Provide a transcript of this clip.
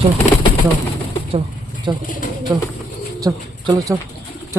Chalo, chalo, chalo, chalo, chalo, chalo, chalo.